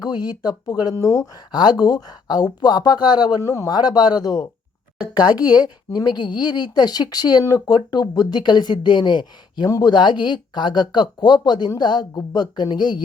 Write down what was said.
ಈ ತಪ್ಪುಗಳನ್ನು ಹಾಗೂ ಅಪಕಾರವನ್ನು ಮಾಡಬಾರದು. ಅದಕ್ಕಾಗಿಯೇ ನಿಮಗೆ ಈ ರೀತಿಯ ಶಿಕ್ಷೆಯನ್ನು ಕೊಟ್ಟು ಬುದ್ಧಿ ಕಲಿಸಿದ್ದೇನೆ ಎಂಬುದಾಗಿ ಕಾಗಕ್ಕ ಕೋಪದಿಂದ ಗುಬ್ಬಕ್ಕನಿಗೆ.